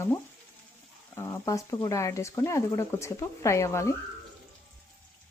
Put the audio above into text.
పసుపు కూడా యాడ్ చేసుకొని అది కూడా కొద్దిసేపు ఫ్రై అవ్వాలి.